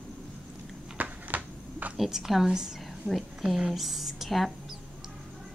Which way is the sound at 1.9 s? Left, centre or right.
Centre.